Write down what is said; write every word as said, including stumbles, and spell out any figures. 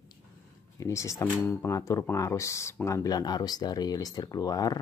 Ini sistem pengatur pengarus pengambilan arus dari listrik luar.